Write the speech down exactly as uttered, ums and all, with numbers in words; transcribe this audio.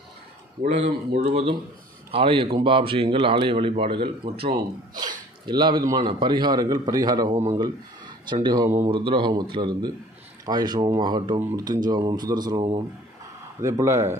உலகம் முழுவதும் ஆலய கும்பாபிஷேகங்கள், ஆலய வழிபாடுகள் மற்றும் எல்லா விதமான பரிகாரங்கள், பரிகார ஹோமங்கள், சண்டி ஹோமம், ருத்ர ஹோமத்திலிருந்து ஆயுஷ் ஹோமம் ஆகட்டும், மிருத்யுஞ்ச ஹோமம், சுதர்சன ஹோமம், அதே போல்.